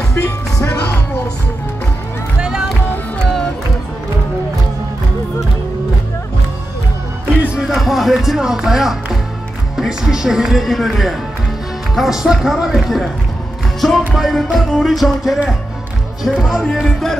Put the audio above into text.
Bir selam olsun. Selam olsun. İzmir'de Fahrettin Altay'a, Eskişehir'e İnönü'ye, Kars'ta Karabekir'e, Conbayırı'nda Nuri Conker'e, Kemal yerinde.